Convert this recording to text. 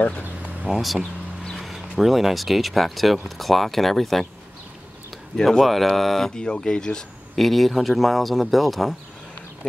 Awesome. Really nice gauge pack too, with the clock and everything. Yeah, what? VDO gauges. 8,800 miles on the build, huh?